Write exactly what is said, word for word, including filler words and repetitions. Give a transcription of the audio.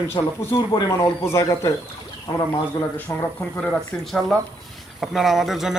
ইনশাল্লাহ প্রচুর পরিমাণ অল্প জায়গাতে আমরা মাছগুলোকে সংরক্ষণ করে রাখছি ইনশাল্লাহ। আপনারা আমাদের জন্য।